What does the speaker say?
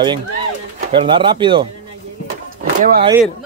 Bien. Pero nada rápido. ¿Y qué vas a ir?